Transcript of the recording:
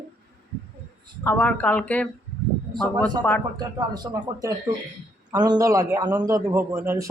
আবার কালকে ভাগবত পাঠ করতে, একটু আলোচনা করতে একটু আনন্দ লাগে, আনন্দ উপভোগ হয়।